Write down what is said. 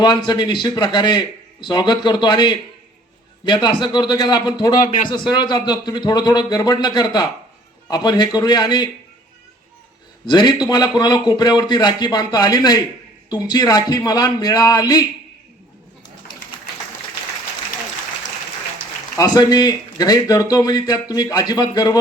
सर्वांचं मी निश्चित प्रकारे स्वागत करतो. आणि मी आता असं करतो की आता आपण थोडं, मी असं सरळ जात जातो, तुम्ही थोडं थोडं गडबड न करता आपण हे करूया. आणि जरी तुम्हाला कोणाला कोपऱ्यावरती राखी बांधता आली नाही, तुमची राखी मला मिळाली असं मी गृहीत धरतो, म्हणजे त्यात तुम्ही अजिबात गर्व.